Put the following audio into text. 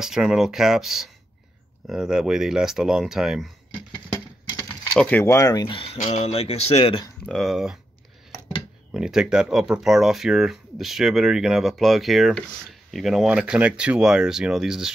Terminal caps. That way they last a long time. Okay, wiring. Like I said, when you take that upper part off your distributor, you're gonna have a plug here. You're gonna want to connect two wires. You know, these